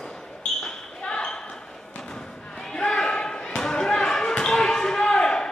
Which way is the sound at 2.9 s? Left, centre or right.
Centre.